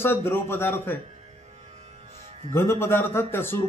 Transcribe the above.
द्रव पदार्थ आहे, घन पदार्थात त्याचं.